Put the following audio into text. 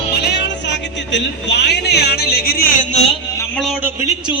മലയാള സാഹിത്യത്തിൽ വായനയാണ് ലഹരി എന്ന് നമ്മളോട് വിളിച്ചു.